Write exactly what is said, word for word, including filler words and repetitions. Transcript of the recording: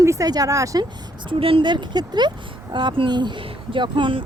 ভিসায় যারা আসেন, স্টুডেন্টদের ক্ষেত্রে আপনি যখন।